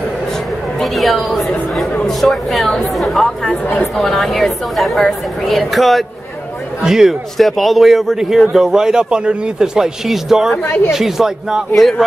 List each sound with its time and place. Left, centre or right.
0.7 s a man's voice: centre
3.6 s a woman's voice: left
3.9 s a man's voice: centre
10.5 s a woman's voice: left
10.9 s a man's voice: centre